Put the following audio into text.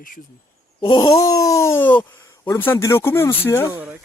500 mü? Oho! Oğlum sen dil okumuyor musun ya? Olarak.